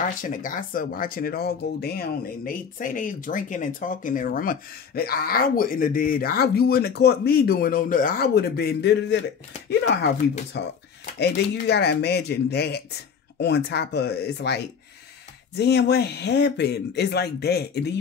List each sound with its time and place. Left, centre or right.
0.2 s speech: left
10.5 s speech: left